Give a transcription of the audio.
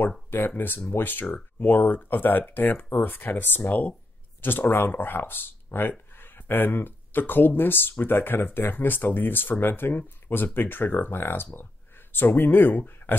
More dampness and moisture, more of that damp earth kind of smell just around our house, right? And the coldness with that kind of dampness, the leaves fermenting, was a big trigger of my asthma. So we knew as